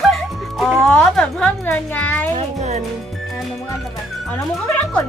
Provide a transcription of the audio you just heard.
อ๋อแบบเพิ่มเงินไง เพิ่มเงิน น้องมุกอันต่อไปอ๋อน้องมุกก็ไม่ต้องกด